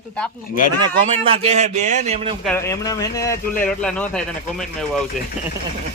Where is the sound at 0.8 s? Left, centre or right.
Centre.